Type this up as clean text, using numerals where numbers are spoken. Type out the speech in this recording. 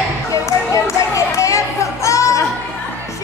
Work it, work it, and oh!